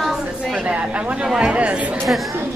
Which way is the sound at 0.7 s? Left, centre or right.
Centre.